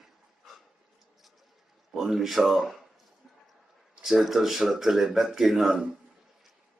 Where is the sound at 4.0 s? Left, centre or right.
Centre.